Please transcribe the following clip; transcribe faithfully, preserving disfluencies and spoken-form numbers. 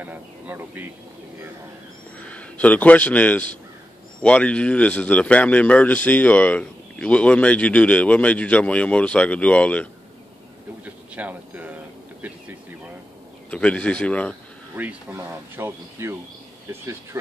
Myrtle Beach, and then home. So the question is, why did you do this? Is it a family emergency, or what, what made you do this? What made you jump on your motorcycle and do all this? It was just a challenge to the fifty C C run. The fifty C C run? Reese from um, Chosen Few, it's his trip.